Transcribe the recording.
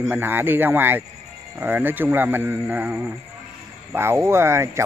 Mình hạ đi ra ngoài. Nói chung là mình bảo.